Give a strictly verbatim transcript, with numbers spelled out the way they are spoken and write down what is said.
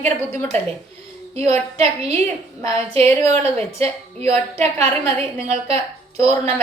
ബുദ്ധിമുട്ടല്ലേ? ഈ ഒറ്റ ഈ ചേരുവകൾ വെച്ച് ഈ ഒറ്റ കറി മതി നിങ്ങൾക്ക് ചോറുണ്ണാൻ.